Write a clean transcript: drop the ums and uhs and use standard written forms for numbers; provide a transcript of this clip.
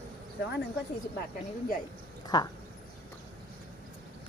251ก็40 บาทกันนี้รุ่นใหญ่ ค่ะ